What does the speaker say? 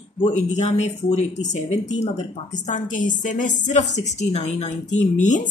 वो इंडिया में 487 थी, मगर पाकिस्तान के हिस्से में सिर्फ 69 आई थी। मीन्स।